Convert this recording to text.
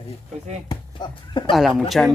Pues sí. A la muchacha.